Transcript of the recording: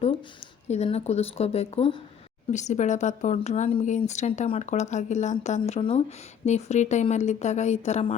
ಇದನ್ನು ಕುದಿಸ್ಕೋಬೇಕು. ಬಿಸಿಬೇಳೆಬಾತ್ ಪೌಡ್ರನ್ನ ನಿಮಗೆ ಇನ್ಸ್ಟೆಂಟಾಗಿ ಮಾಡ್ಕೊಳ್ಳೋಕ್ಕಾಗಿಲ್ಲ ಅಂತಂದ್ರೂ ನೀವು ಫ್ರೀ ಟೈಮಲ್ಲಿದ್ದಾಗ ಈ ಥರ.